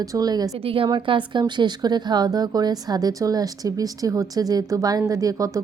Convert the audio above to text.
চলে গেছে। এদিকে আমার কাজ কাম শেষ করে খাওয়া দাওয়া করে ছাদে চলে আসছি। বৃষ্টি হচ্ছে যেহেতু বারান্দা দিয়ে কত।